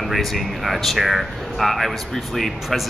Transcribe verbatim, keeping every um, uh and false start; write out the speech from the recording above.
Fundraising uh, chair. Uh, I was briefly president.